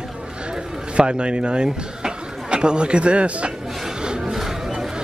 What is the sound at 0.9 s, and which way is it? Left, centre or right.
Speech, right.